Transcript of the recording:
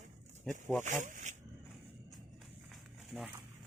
เห็ดปวกครับ เนาะ